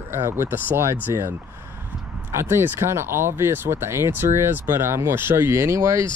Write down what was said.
with the slides in? I think it's kind of obvious what the answer is, but I'm going to show you anyways.